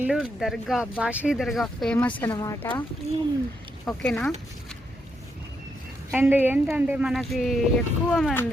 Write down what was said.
నెల్లూరు దర్గా, బాషీ దర్గా famous అనమాట. ఓకేనా? And ఏంటంటే మనకి ఎక్కువ మంది.